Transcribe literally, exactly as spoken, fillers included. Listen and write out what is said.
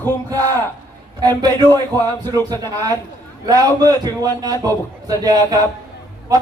คุ้มค่าเต็มไปด้วยความสนุกสนาน แล้วเมื่อถึงวันนั้นผมสัญญาครับ